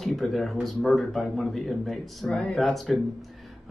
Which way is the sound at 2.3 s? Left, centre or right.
Centre.